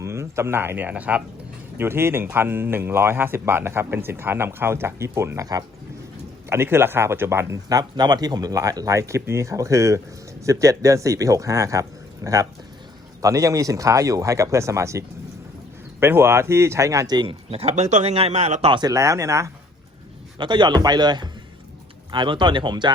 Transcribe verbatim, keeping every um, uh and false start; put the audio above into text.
จำหน่ายเนี่ยนะครับ อยู่ที่ พันหนึ่งร้อยห้าสิบ บาทนะครับ เป็นสินค้านำเข้าจากญี่ปุ่นนะครับ อันนี้คือราคาปัจจุบันนับณวันที่ผมไลฟ์คลิปนี้ครับก็คือ สิบเจ็ด เดือน สี่ ปี หกห้า ครับนะครับ ตอนนี้ยังมีสินค้าอยู่ให้กับเพื่อนสมาชิก เป็นหัวที่ใช้งานจริงนะครับ เบื้องต้นง่ายๆมากเราต่อเสร็จแล้วเนี่ยนะ แล้วก็หย่อนลงไปเลย อ่าเบื้องต้นเนี่ยผมจะ